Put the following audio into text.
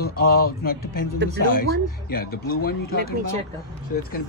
All not depends on the size. Blue one? Yeah, the blue one you're talking about. Let me check that. So it's gonna